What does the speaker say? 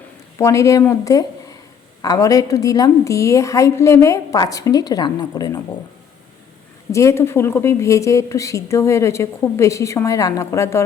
পনিরের মধ্যে আবারও একটু দিলাম, দিয়ে হাই ফ্লেমে 5 মিনিট রান্না করে নেব। যেহেতু ফুলকপি ভেজে একটু সিদ্ধ হয়ে রয়েছে, খুব বেশি সময় রান্না করার দরকার।